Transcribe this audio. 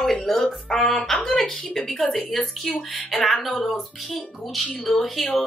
It looks. I'm gonna keep it because it is cute, and I know those pink Gucci little heels.